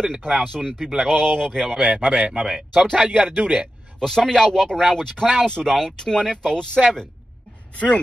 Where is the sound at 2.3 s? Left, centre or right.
Right.